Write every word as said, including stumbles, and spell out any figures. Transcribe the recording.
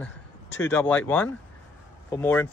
two eight eight one for more information.